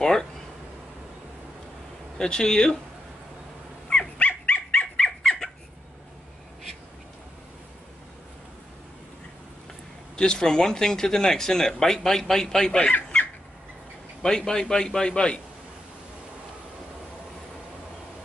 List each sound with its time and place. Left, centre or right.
0.0 s speech: centre
2.1 s speech: centre
3.9 s dog: left
5.2 s a sound: centre
10.1 s speech: centre
14.2 s speech: centre